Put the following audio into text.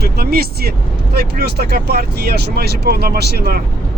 Тут на місці. Та й плюс така партія, що майже повна машина.